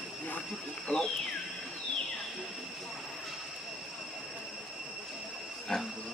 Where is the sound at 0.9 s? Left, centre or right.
Left.